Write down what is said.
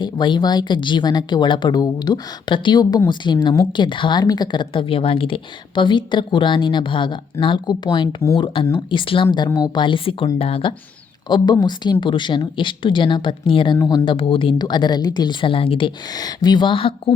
ವೈವಾಹಿಕ ಜೀವನಕ್ಕೆ ಒಳಪಡುವುದು ಪ್ರತಿಯೊಬ್ಬ ಮುಸ್ಲಿಂನ ಮುಖ್ಯ ಧಾರ್ಮಿಕ ಕರ್ತವ್ಯವಾಗಿದೆ. ಪವಿತ್ರ ಕುರಾನಿನ ಭಾಗ 4.3 ಅನ್ನು ಇಸ್ಲಾಂ ಧರ್ಮವು ಪಾಲಿಸಿಕೊಂಡಾಗ ಒಬ್ಬ ಮುಸ್ಲಿಂ ಪುರುಷನು ಎಷ್ಟು ಜನ ಪತ್ನಿಯರನ್ನು ಹೊಂದಬಹುದೆಂದು ಅದರಲ್ಲಿ ತಿಳಿಸಲಾಗಿದೆ. ವಿವಾಹಕ್ಕೂ.